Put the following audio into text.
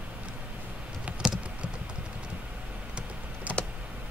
(no speech)